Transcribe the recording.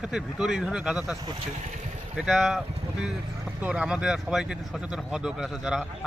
ক্ষেতের ভিতরে এইভাবে গাঁজা চাষ করছে, এটা অতি সত্বর আমাদের সবাইকে একটু সচেতন হওয়া দরকার আছে যারা।